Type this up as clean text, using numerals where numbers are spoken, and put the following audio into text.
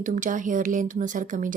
तुमच्या हेअर लेंथनुसार कमी.